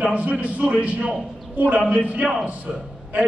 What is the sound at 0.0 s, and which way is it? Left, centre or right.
A man's voice, right.